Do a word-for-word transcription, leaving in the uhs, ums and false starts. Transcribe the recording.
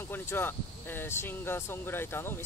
こんにちは、えー、シンガーソングライターのミ